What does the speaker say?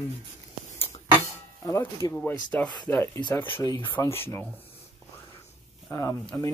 I like to give away stuff that is actually functional. I mean,